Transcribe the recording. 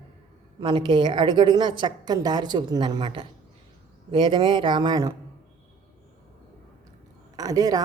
మనకి అడుగడుగునా చక్కని దారి చూపుతుందన్నమాట. వేదమే రామాయణం. అదే.